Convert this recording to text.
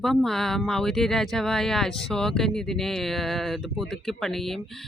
അപ്പം മൗര്യ രാജാവായ അശോകൻ ഇതിനെ പുതുക്കി പണിയുകയും.